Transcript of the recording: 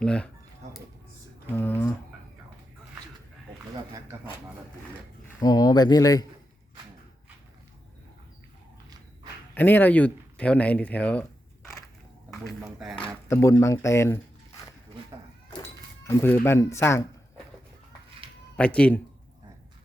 เหรอ ข้าวอบ อ๋อ อบแล้วก็แพ็คกระสอบมาแบบปุ๋ยเลย อ๋อแบบนี้เลย อันนี้เราอยู่แถวไหนนี่แถว ตำบลบางแตนครับ ตำบลบางแตน อำเภอบ้านสร้าง อำเภอบ้านสร้างปราจีน ใช่